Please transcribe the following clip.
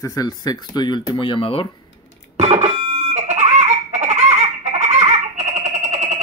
Este es el sexto y último llamador.